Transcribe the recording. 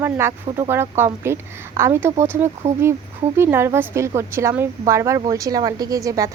আমার নাক ফুটো করা কমপ্লিট। আমি তো প্রথমে খুবই খুবই নার্ভাস ফিল করছিলাম। আমি বারবার বলছিলাম আন্টিকে যে ব্যথা।